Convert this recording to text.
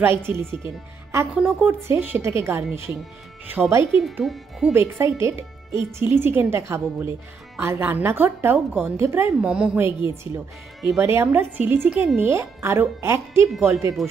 Dry chilli chicken এখনও করছে সেটাকে গার্নিশিং। সবাই কিন্তু খুব এক্সাইটেড এই চিলি চিকেনটা খাবো বলে। আর রান্নাঘরটাও গন্ধে প্রায় মম হয়ে গিয়েছিল। এবারে আমরা চিলি চিকেন নিয়ে আরও অ্যাক্টিভ গল্পে বসি।